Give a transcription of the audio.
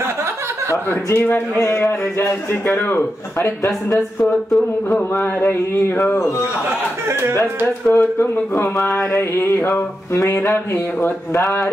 अपने जीवन में एडजस्ट करो। अरे 10-10 को तुम घुमा रही हो, 10-10 को तुम घुमा रही हो, मेरा भी उद्धार।